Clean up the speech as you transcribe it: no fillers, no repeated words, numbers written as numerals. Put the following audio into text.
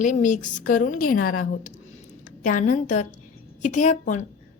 Mix करून घेणार आहोत. त्यानंतर इथे आपण